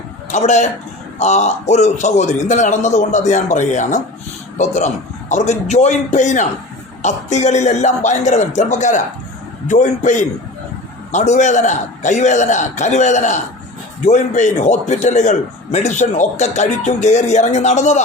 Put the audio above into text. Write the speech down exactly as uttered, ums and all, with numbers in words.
അവിടെ ആ, ഒരു സഹോദരി ഇന്നലെ നടന്നത് കൊണ്ട് അത് ഞാൻ പറയുകയാണ്. സ്തോത്രം. അവർക്ക് ജോയിൻറ്റ് പെയിനാണ്, അസ്ഥികളിലെല്ലാം ഭയങ്കര വേദന. ചെറുപ്പക്കാരാ, ജോയിൻറ്റ് പെയിൻ, നടുവേദന, കൈവേദന, കാലുവേദന, ജോയിൻറ്റ് പെയിൻ, ഹോസ്പിറ്റലുകൾ, മെഡിസിൻ ഒക്കെ കഴിച്ചും കയറി ഇറങ്ങി നടന്നതാ.